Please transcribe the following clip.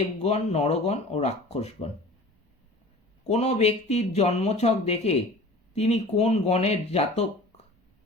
দেবগণ, নরগণ ও রাক্ষসগণ। কোনো ব্যক্তির জন্মছক দেখে তিনি কোন গণের জাতক।